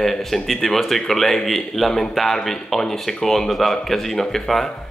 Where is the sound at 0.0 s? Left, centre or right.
Centre.